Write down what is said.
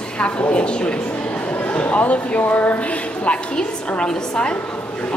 Half of the instrument. All of your black keys are on this side.